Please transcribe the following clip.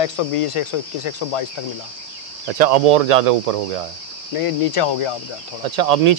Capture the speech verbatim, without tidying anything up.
एक सौ बीस, एक सौ इक्कीस, एक सौ बाईस तक मिला। अच्छा, अब और ज़्यादा ऊपर हो गया है? नहीं, नीचे हो गया अब थोड़ा। अच्छा, अब नीचे।